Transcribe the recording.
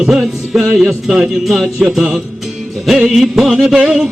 Козацька я стань на чотах. Гей, пане.